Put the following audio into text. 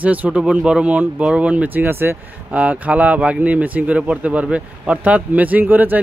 ছোট বোন বড় বোন ম্যাচিং আছে, খালা ভাগ্নি ম্যাচিং করে পড়তে পারবে। অর্থাৎ ম্যাচিং করে চাইলে।